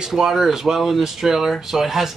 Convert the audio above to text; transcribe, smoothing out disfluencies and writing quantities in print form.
Wastewater as well in this trailer, so it has